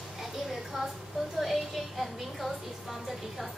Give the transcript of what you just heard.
And it will cause photoaging and wrinkles is formed because